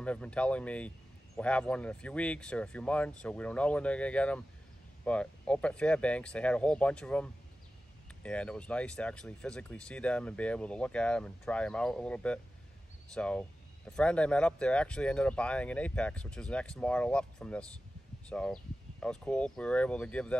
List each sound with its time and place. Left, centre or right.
0.0 s speech: centre